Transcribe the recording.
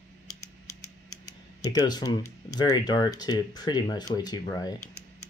It goes from very dark to pretty much way too bright.